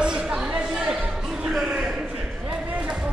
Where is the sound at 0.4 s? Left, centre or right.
Centre.